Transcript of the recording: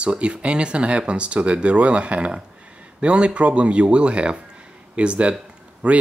So if anything happens to the Drolehana, the only problem you will have is that rear